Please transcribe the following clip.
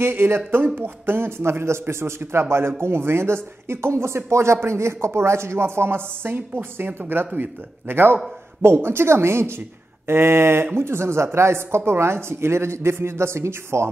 Ele é tão importante na vida das pessoas que trabalham com vendas e como você pode aprender copywriting de uma forma 100% gratuita. Legal? Bom, antigamente, muitos anos atrás, copywriting ele era definido da seguinte forma.